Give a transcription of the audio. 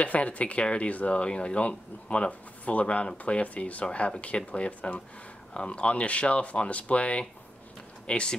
Definitely have to take care of these though. You know, you don't want to fool around and play with these or have a kid play with them. On your shelf, on display, AC.